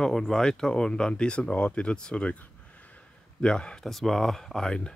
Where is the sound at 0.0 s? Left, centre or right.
Centre; by 3.0 s left.